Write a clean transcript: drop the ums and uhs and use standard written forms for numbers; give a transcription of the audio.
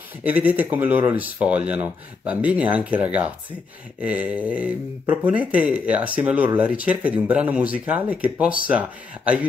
E vedete come loro li sfogliano, bambini e anche ragazzi. E proponete assieme a loro la ricerca di un brano musicale che possa aiutare.